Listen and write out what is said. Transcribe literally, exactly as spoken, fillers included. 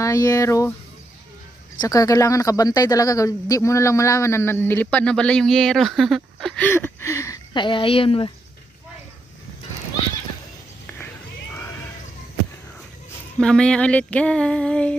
Yero. Saka kailangan nakabantay talaga. Di mo na lang malaman na nilipad na pala yung yero. Kaya ayun ba. Mamaya ulit, guys.